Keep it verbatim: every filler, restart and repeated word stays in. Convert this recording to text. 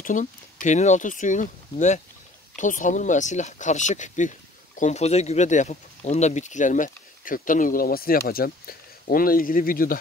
Otunun peynir altı suyunu ve toz hamur mayasıyla karışık bir kompoze gübre de yapıp onu da bitkilerime kökten uygulamasını yapacağım. Onunla ilgili videoda.